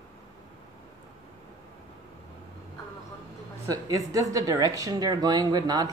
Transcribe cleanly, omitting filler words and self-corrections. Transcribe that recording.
So is this the direction they're going with? Not